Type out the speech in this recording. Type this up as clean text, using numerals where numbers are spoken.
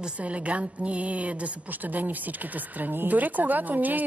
Да са елегантни, да са пощадени всичките страни. Дори когато ние